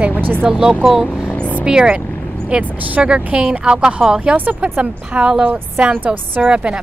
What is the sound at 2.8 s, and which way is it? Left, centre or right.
A woman's voice, right.